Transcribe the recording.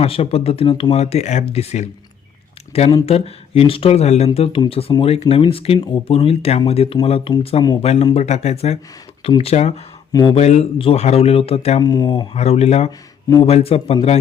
अशा पद्धतीनं तुम्हाला ते ॲप दिसेल. त्यानंतर इन्स्टॉल झाल्यानंतर तुमच्यासमोर एक नवीन स्क्रीन ओपन होईल. त्यामध्ये तुम्हाला तुमचा मोबाईल नंबर टाकायचा आहे. तुमच्या मोबाईल जो हरवलेला होता, त्या हरवलेला मोबाईलचा 15.